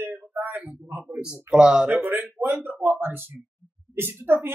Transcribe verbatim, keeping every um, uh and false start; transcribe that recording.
J M, tú no se puede equivocar. Claro. Pero encuentro o aparición. Y si tú te fijas